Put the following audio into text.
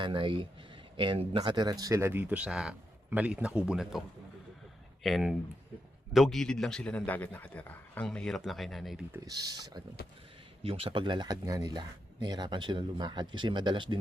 Nanay and nakatira sila dito sa maliit na kubo na to. And daw gilid lang sila ng dagat nakatira. Ang mahirap lang kay nanay dito is ano, yung sa paglalakad nga nila. Nahirapan sila lumakad kasi madalas din.